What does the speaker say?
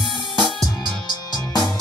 (no speech)